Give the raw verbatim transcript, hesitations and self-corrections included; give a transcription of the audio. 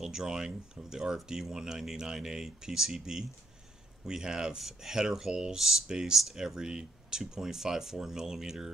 Drawing of the R F D one ninety-nine A P C B. We have header holes spaced every two point five four millimeters.